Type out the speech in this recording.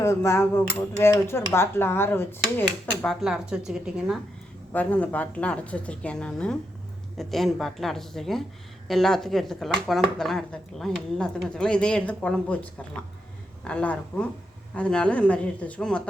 போட்டு வேக வச்சு ஒரு பாட்டில் ஆற வச்சு எடுத்து ஒரு பாட்டில் அரைச்சி வச்சுக்கிட்டிங்கன்னா பாருங்கள், அந்த பாட்டில் அரைச்சி வச்சுருக்கேன் நான். இந்த தேன் பாட்டில் அரைச்சி வச்சுருக்கேன். எல்லாத்துக்கும் எடுத்துக்கலாம், குழம்புக்கெல்லாம் எடுத்துக்கலாம், எல்லாத்துக்கும் எடுத்துக்கலாம். இதே எடுத்து குழம்பு வச்சுக்கலாம், நல்லாயிருக்கும். அதனால இந்த மாதிரி எடுத்து வச்சுக்கோ. மொத்தம்.